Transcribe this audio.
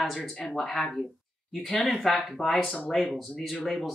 Hazards and what have you. You can, in fact, buy some labels, and these are labels.